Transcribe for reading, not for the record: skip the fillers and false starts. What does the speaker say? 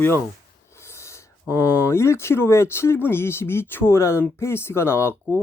1km에 7분 22초라는 페이스가 나왔고.